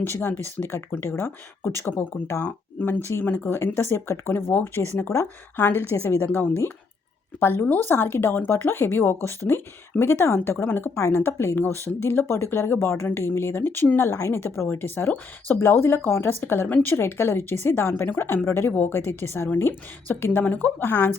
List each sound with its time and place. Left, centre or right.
0.0 s a woman's voice: left
5.5 s a woman's voice: left